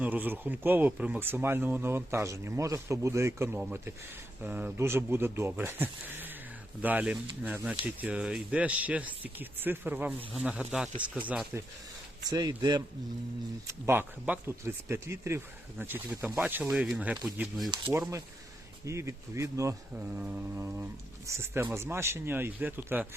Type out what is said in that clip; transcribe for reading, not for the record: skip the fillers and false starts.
Розрахунково при максимальному навантаженні. Може, хто буде економити, дуже буде добре. Далі, значить, йде ще з таких цифр вам нагадати, сказати. Це йде бак. Бак тут 35 літрів. Значить, ви там бачили, він Г-подібної форми. І відповідно система змащення йде тут.